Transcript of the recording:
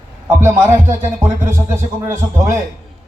आपल्या महाराष्ट्राचे आणि पोलिट ब्युरो सदस्य कॉम्रेड अशोक ढवळे.